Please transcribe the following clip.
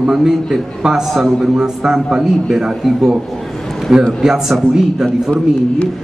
Normalmente passano per una stampa libera, tipo Piazza Pulita di Formigli.